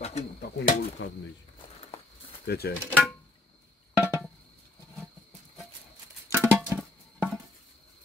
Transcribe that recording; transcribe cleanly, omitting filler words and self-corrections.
딱콩 이걸로 다 되지. 됐지?